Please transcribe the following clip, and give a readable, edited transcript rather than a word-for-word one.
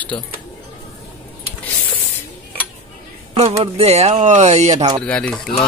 ଗାଡ଼ି।